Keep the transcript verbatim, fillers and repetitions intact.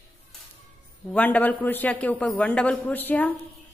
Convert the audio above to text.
One double crochet के ऊपर one double crochet.